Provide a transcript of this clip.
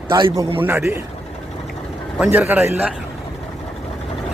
தாய்ப்புக்கு முன்னாடி பஞ்சர் கடை இல்லை.